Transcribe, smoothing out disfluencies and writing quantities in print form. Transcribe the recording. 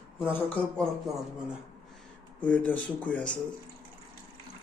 Bunaqa qilib aniqlanadi mana. Bu yerdan suv quyasiz.